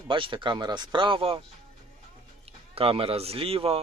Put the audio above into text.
Бачите, камера справа, камера зліва.